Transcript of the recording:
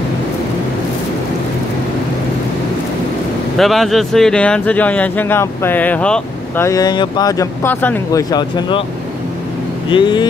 这班是4103至9沿线港北河，到原有8.830微小圈座。